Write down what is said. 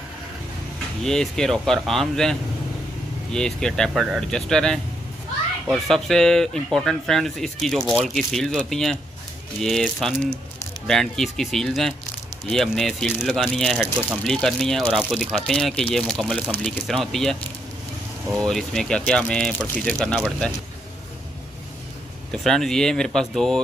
ये इसके rocker arms हैं, ये इसके टैपर्ड एडजस्टर हैं। और सबसे इम्पोर्टेंट फ्रेंड्स, इसकी जो वॉल की सील्स होती हैं, ये सन ब्रांड की इसकी सील्स हैं। ये हमने सील्स लगानी है, हेड को असेंबली करनी है और आपको दिखाते हैं कि ये मुकम्मल असेंबली किस तरह होती है और इसमें क्या क्या हमें प्रोसीजर करना पड़ता है। तो फ्रेंड्स, ये मेरे पास दो